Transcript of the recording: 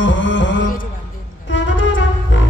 그게 좀 안 된다.